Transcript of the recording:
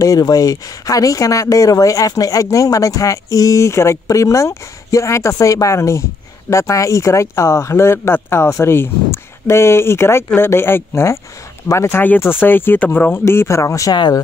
Derivative ហើយនេះកាលណា derivative f នៃ x ហ្នឹងបានន័យថា y prime ហ្នឹងយើងអាចសរសេរបាននេះ delta y លើ sorry dy លើ dx ណាបានន័យថាយើងសរសេរជាទម្រង់ differential។